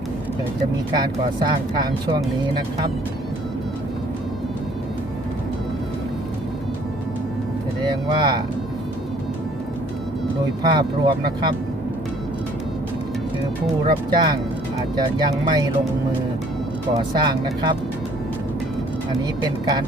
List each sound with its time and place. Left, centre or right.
0.9 s speech: centre
8.1 s speech: centre
10.6 s speech: centre
13.8 s speech: centre
17.0 s speech: centre
19.4 s speech: centre